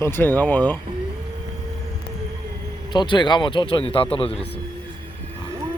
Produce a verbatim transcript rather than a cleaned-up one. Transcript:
천천히 감아요. 천천히 감아, 천천히. 다 떨어지겠어.